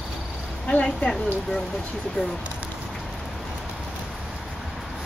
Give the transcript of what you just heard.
I like that little girl, but she's a girl.